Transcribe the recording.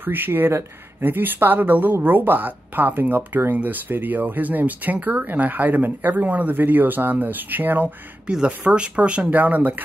Appreciate it. And if you spotted a little robot popping up during this video, his name's Tinker, and I hide him in every one of the videos on this channel. Be the first person down in the